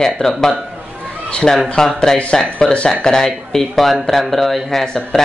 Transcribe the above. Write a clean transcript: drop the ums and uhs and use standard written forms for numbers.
ត្របុត្រ ឆ្នាំថោះត្រីស័ក ពុទ្ធសករាជ2555។